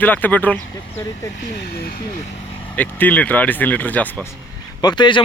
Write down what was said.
किती लागतं पेट्रोल? शेतकरी तर 3 लिटर. एक 3 लिटर, 2.5-3 लिटरच्या आसपास फक्त याच्या.